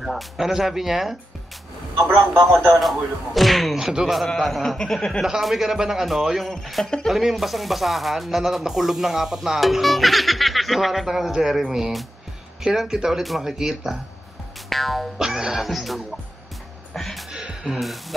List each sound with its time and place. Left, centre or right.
0.0 s speech: centre
2.0 s a man's voice: right
2.8 s speech: centre
3.8 s speech: centre
4.4 s speech: centre
7.1 s speech: centre
16.9 s music: centre
17.3 s music: centre